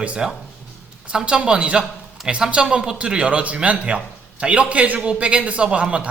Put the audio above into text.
있어요? 3000번이죠? 네, 3000번 포트를 열어주면 돼요. 자, 이렇게 해주고 backend 서버 한번.